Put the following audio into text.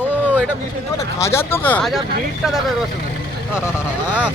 ও, এটা মিষ্টির দোকান না, খাজার দোকান। খাজা ভিড়টা দেখো একবার শুধু।